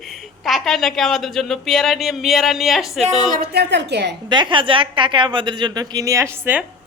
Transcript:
কাকা নাকি আমাদের জন্য পেয়ারা নিয়ে মেয়েরা নিয়ে আসছে, তো দেখা যাক কাকা আমাদের জন্য কি নিয়ে আসছে।